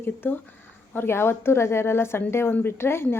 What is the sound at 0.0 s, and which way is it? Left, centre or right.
A woman's voice, left.